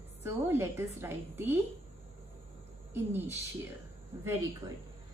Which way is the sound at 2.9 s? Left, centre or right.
Centre.